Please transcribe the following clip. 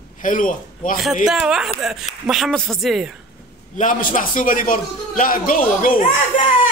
حلوة واحدة إيه؟ خدتها واحدة. محمد فظيع. لا مش محسوبة دي برضه، لا جوه جوه.